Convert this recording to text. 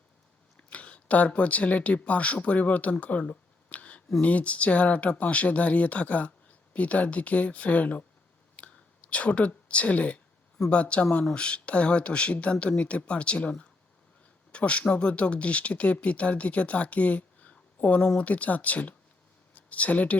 তারপর ছেলেটি পার্শ্ব পরিবর্তন করল। নিজ চেহারাটা পাশে দাঁড়িয়ে থাকা পিতার দিকে ফেরল। ছোট ছেলে, বাচ্চা মানুষ, তাই হয়তো সিদ্ধান্ত নিতে পারছিল না। প্রশ্নবোধক দৃষ্টিতে পিতার দিকে তাকিয়ে অনুমতি চাচ্ছিল। ছেলেটির।